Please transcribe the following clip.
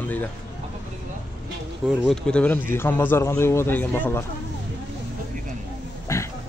Deydi. Kórip ótip kete beremiz. Diyqan bazarı qanday bolıp atır eken bahalar?